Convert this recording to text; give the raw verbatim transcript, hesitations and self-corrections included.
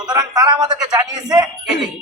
সুতরাং তারা আমাদেরকে জানিয়েছে এটাই।